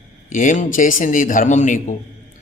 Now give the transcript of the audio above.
ఏం చేసింది ధర్మం నీకు?